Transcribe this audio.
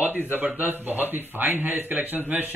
बहुत ही जबरदस्त, बहुत ही फाइन है इस कलेक्शन में।